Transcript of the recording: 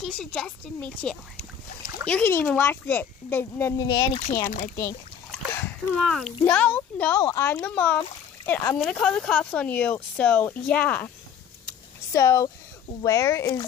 He suggested me to. You can even watch the nanny cam, I think. Come on. No, I'm the mom, and I'm going to call the cops on you, so yeah. So, where is